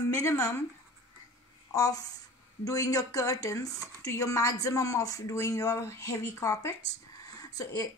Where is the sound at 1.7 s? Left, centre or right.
Centre.